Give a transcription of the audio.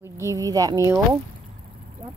Would give you that mule? Yep.